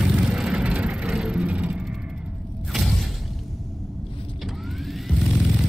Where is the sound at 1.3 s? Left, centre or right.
Right.